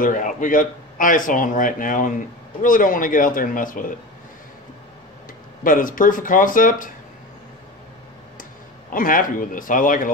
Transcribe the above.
Out. We got ice on right now, and I really don't want to get out there and mess with it. But as proof of concept, I'm happy with this. I like it a